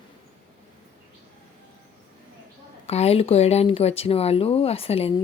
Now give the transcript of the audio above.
కాయలు కోయడానికి వచ్చిన వాళ్ళు అసలు.